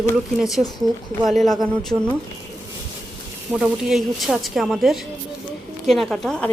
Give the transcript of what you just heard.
এগুলো কিনেছে হুক ওয়ালে লাগানোর জন্য। মোটামুটি এই হচ্ছে আজকে আমাদের কেনাকাটা। আর